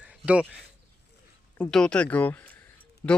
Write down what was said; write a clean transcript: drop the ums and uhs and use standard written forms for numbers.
Do tego. Do